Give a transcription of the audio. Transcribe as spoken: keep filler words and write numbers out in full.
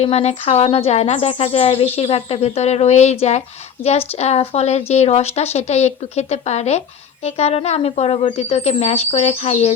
পরিমাণে খাওয়ানো যায় না, দেখা যায় বেশিরভাগটা ভেতরে রয়েই যায়। জাস্ট ফলের যে রসটা সেটাই একটু খেতে পারে। এ কারণে আমি পরবর্তীতে ওকে ম্যাশ করে খাইয়ে।